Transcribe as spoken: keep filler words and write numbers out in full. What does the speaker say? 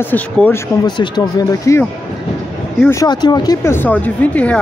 Essas cores, como vocês estão vendo aqui, ó. E o shortinho aqui, pessoal, de vinte reais.